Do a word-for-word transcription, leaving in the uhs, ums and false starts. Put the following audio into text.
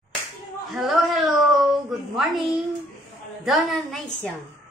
Hello, hello! Good morning, Donna Nation.